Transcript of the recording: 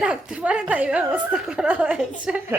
রাখতে পারে তাই ব্যবস্থা করা হয়েছে।